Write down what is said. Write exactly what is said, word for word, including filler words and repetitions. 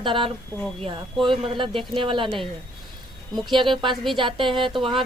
दरार हो गया, कोई मतलब देखने वाला नहीं है। मुखिया के पास भी जाते हैं तो वहाँ।